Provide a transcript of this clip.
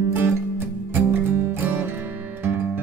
(no speech)